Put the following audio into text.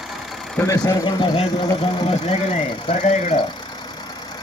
तुम्ही सरकून बसाय, दोघं समोर बसले की नाही? सरका इकडं.